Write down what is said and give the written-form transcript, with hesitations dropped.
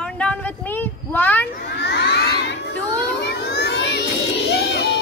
Count down with me. 1, 2, 3.